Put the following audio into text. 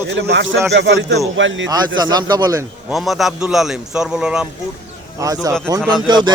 আচ্ছা, নামটা বলেন। মোহাম্মদ আব্দুল আলিম, চরবলরামপুর। আচ্ছা, ফোন টোন কেউ।